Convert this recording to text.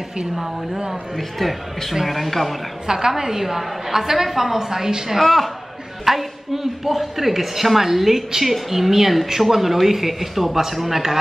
Filma, boludo. ¿Viste? Es una gran cámara. Sacame diva. Haceme famosa, Guille. ¡Ah! Hay un postre que se llama leche y miel. Yo cuando lo vi dije, esto va a ser una cagada.